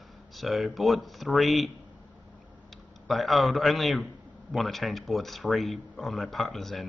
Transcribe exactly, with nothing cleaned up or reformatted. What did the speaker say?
So board three, like I would only want to change board three on my partner's end.